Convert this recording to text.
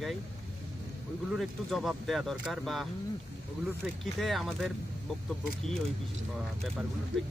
ওইগুলোর একটু জবাব দেওয়া দরকার, বা ওগুলোর প্রেক্ষিতে আমাদের বক্তব্য কি ওই ব্যাপারগুলোর।